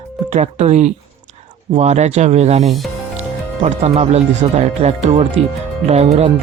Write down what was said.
Tractor ही वाऱ्याच्या वेगाने पडताना आपल्याला दिसत आहे. ट्रॅक्टरवरती ड्रायव्हरां.